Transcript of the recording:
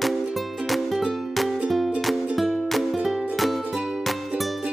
(no speech)